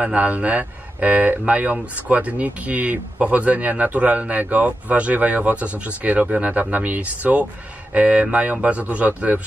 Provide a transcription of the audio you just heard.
Fenomenalne. Mają składniki pochodzenia naturalnego, warzywa i owoce są wszystkie robione tam na miejscu. Mają bardzo dużo.